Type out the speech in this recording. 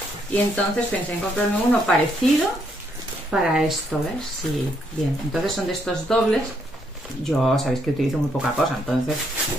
Y entonces pensé en comprarme uno parecido para esto, ¿ves? Sí, bien. Entonces son de estos dobles. Yo sabéis que utilizo muy poca cosa, entonces.